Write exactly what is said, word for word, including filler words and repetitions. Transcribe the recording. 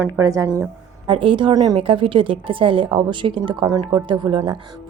করে জানিও। আর এই ধরনের মেকআপ ভিডিও দেখতে চাইলে অবশ্যই কিন্তু কমেন্ট করতে ভুলো না।